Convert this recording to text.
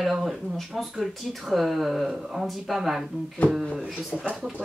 Alors, bon, je pense que le titre en dit pas mal, donc je sais pas trop de quoi.